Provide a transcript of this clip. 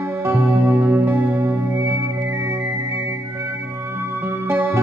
(no speech)